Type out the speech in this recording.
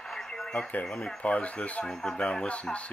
Okay, let me pause this and we'll go down and listen to see.